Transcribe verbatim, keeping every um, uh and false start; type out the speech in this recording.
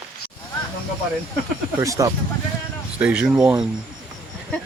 Mangga pa rin. First stop, Station one.